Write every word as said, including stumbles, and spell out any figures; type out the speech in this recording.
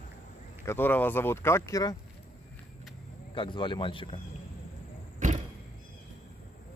Которого зовут Каккера. Как звали мальчика?